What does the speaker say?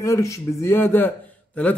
قرش بزيادة.